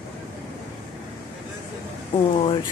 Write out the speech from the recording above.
और।